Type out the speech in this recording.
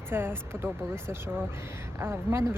Це сподобалося, що в мене.